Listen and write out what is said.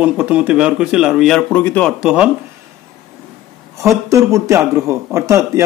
প্ৰথমতে ব্যৱহাৰ কৰিছিল আৰু ইয়াৰ প্ৰকৃত অৰ্থ হ'ল সত্যৰ প্ৰতি আগ্ৰহ। অৰ্থাৎ ইয়াৰ।